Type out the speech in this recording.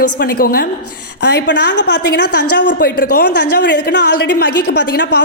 Use பண்ணிக்கோங்க. இப்போ நாங்கள் பார்த்தீங்கன்னா தஞ்சாவூர் போயிட்டுருக்கோம். தஞ்சாவூர் எதுக்குன்னா ஆல்ரெடி மகிக்கு பார்த்தீங்கன்னா.